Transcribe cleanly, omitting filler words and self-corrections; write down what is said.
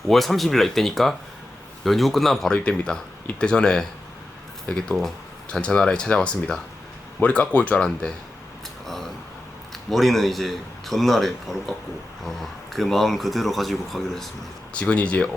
5월 30일 날 입대니까 연휴 끝나면 바로 입대입니다. 입대 전에 여기 또 잔차나라에 찾아왔습니다. 머리 깎고 올 줄 알았는데. 아, 머리는 이제 전날에 바로 깎고 그 마음 그대로 가지고 가기로 했습니다. 지근이 이제.